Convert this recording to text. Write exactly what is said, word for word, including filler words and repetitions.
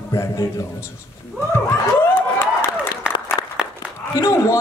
Branded लगाउँछु। You know what?